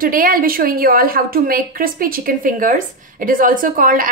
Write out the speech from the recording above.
Today I'll be showing you all how to make crispy chicken fingers. It is also called